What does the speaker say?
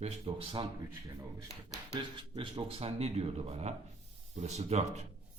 45 90 üçgeni oluştu. 45 45 90 ne diyordu bana? Burası 4.